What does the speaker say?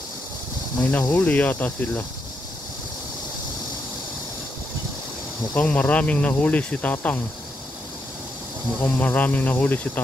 May nahuli yata sila. Mukhang maraming nahuli si Tatang. Mukhang maraming nahuli si Tatang.